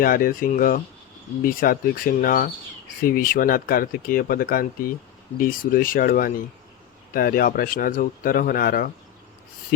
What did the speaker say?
Arya Singh, B Satwik Sinha, C Vishwanath Kartikeya Padakanti, D Suresh Advani. तर या प्रश्नाचं उत्तर होणार सी.